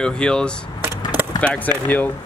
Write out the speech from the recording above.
Heels, backside heel.